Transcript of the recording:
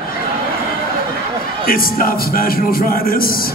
It stops vaginal dryness.